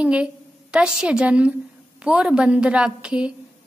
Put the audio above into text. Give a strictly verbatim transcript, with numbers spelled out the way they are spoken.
तस्य जन्म पोरबंदराख्ये।